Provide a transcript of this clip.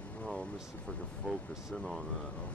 Oh, let me see if I can focus in on that.